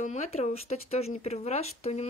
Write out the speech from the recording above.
Метро, уж, кстати, тоже не первый раз, что немного.